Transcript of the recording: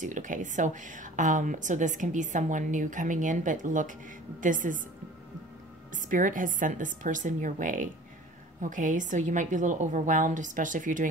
Okay, so this can be someone new coming in, but look, this is, Spirit has sent this person your way. Okay, so you might be a little overwhelmed, especially if you're doing